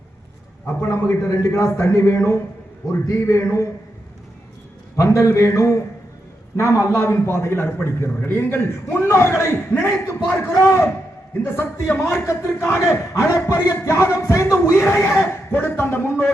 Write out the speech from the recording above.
அப்ப நம்ம கிட்ட 2 கிளாஸ் தண்ணி வேணும், ஒரு டீ வேணும், பந்தல் வேணும். நாம் அல்லாஹ்வின் பாதையில் அர்ப்பணிக்கிறவர்கள். எங்கள் முன்னோர்களை நினைத்து பார்க்கிறோம். இந்த சத்திய மார்க்கத்திற்காக அளப்பரிய தியாகம் செய்து உயிரையே கொடுத்த அந்த முன்னோர்.